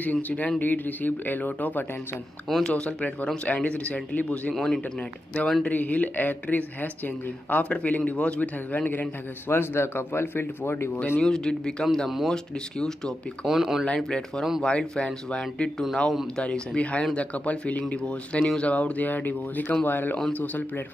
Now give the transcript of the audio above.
This incident did receive a lot of attention on social platforms and is recently buzzing on internet. The One Tree Hill actress has changing after feeling divorce with husband Grant Hughes. Once the couple filed for divorce, the news did become the most discussed topic on online platform, while fans wanted to know the reason behind the couple feeling divorce. The news about their divorce become viral on social platforms.